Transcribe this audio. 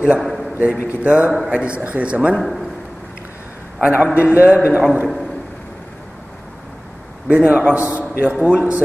Hilang dari kitab Hadis Akhir Zaman. An Abdullah bin Amr bin Al-As yaqul.